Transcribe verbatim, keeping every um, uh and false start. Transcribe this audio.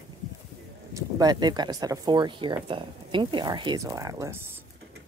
But they've got a set of four here of the, I think they are Hazel Atlas.